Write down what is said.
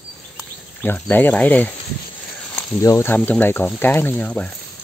Rồi để cái bẫy đi. Mình vô thăm trong đây còn cái nữa nha các bạn.